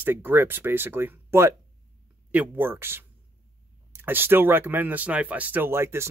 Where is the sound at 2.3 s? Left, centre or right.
Right.